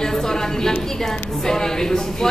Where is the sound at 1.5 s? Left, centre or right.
Centre.